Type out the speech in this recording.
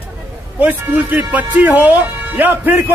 कोई स्कूल की बच्ची हो या फिर कोई।